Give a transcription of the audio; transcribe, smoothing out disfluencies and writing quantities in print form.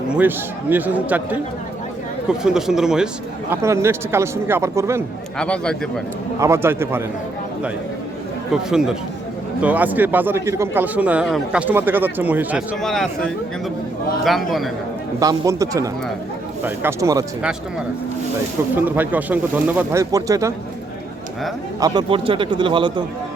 মহিষ নিয়ে এসেছেন চারটি, খুব সুন্দর সুন্দর মহিষ। আপনারা নেক্সট কালেকশন কি আবার করবেন? আবার যাইতে পারে। আবার যাইতে পারেন, তাই খুব সুন্দর। তো আজকে বাজারে কিরকম কালেকশন, কাস্টমার দেখা যাচ্ছে মহিষের? কাস্টমার আছে, কিন্তু দাম বনে না। দাম বলতেছে না? না। তাই কাস্টমার আছে। কাস্টমার আছে। তাই খুব সুন্দর। ভাইকে অসংখ্য ধন্যবাদ। ভাইয়ের পরিচয়টা? হ্যাঁ। আপনার পরিচয়টা একটু দিলে ভালো হতো।